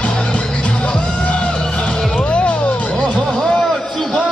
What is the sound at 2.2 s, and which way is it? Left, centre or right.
Music, left.